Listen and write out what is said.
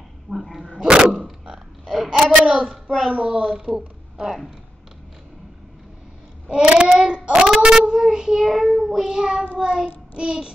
Whatever. Poop! Everyone knows brown wool is poop. Alright. And over here we have like the